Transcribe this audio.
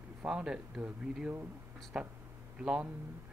We found that the video start blonde.